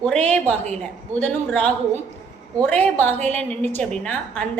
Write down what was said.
ஒரே பாகையில், புதனும் ராகுவும் ஒரே பாகையில் நின்றுச்சு அப்படின்னா அந்த